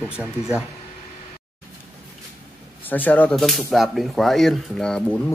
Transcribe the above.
Tục xem video. Xe đo từ tâm trục đạp đến khóa yên là 40.